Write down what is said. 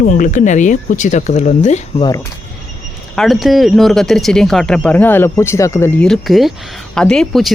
உங்களுக்கு நிறைய பூச்சி தாக்குதல் வந்து வரும். அடுத்து இன்னொரு கத்திரி செடியும் காட்டுறேன் பாருங்கள். அதில் பூச்சி தாக்குதல் இருக்குது. அதே பூச்சி.